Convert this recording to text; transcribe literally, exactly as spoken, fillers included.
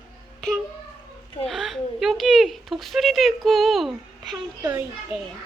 팽. 여기 독수리도 있고. 팽도 있대요.